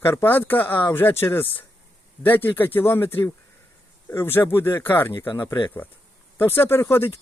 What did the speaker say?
Карпатка, а вже через декілька кілометрів вже буде Карніка, наприклад. Та все переходить.